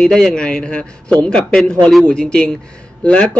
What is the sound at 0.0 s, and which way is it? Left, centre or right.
A man's voice, centre.